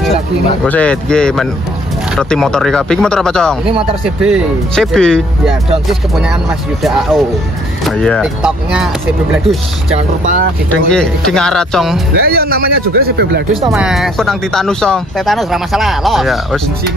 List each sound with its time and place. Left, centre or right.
0.7 s speech: centre
9.9 s a man's voice: right
10.9 s speech: centre
12.2 s a man's voice: right
13.7 s speech: centre